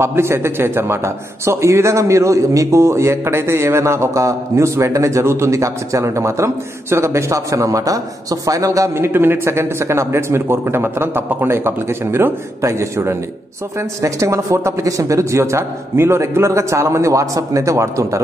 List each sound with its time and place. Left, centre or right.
0.0 s a man's voice: right